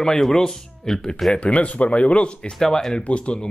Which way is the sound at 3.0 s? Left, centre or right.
Left.